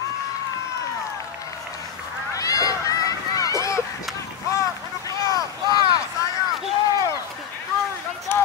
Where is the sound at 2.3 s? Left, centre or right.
Left.